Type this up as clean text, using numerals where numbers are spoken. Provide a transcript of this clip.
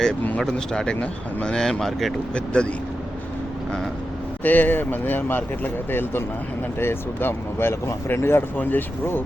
ముంగట ఉంది స్టార్టింగ్, అది మదీనా మార్కెట్ పెద్దది. అయితే మదీనా మార్కెట్లోకి అయితే వెళ్తున్నా. ఎందుకంటే చూద్దాం మొబైల్. మా ఫ్రెండ్ గారు ఫోన్ చేసి.